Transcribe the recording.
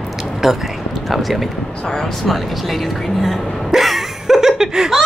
Okay, that was yummy. Sorry, I was smiling at a lady with green hair.